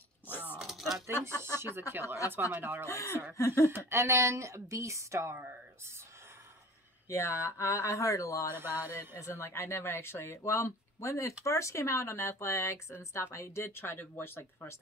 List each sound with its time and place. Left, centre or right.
0.6 s a sound: centre
1.6 s speech: right
2.9 s speech: left
3.7 s a woman's voice: right
7.1 s speech: left
8.5 s speech: right
9.2 s speech: left